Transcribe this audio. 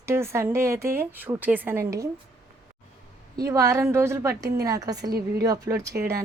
Sunday అయితే shoot చేశానండి. ఈ వారం రోజులు పట్టింది నాకు అసలు ఈ వీడియో అప్లోడ్ చేయడానికి.